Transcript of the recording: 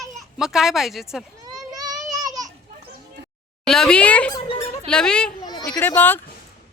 मग काय पाहिजे? चल लवी, लवी, इकडे बघ.